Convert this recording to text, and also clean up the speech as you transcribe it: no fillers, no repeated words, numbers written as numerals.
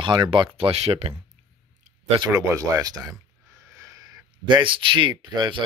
$100 plus shipping. That's what it was last time. That's cheap because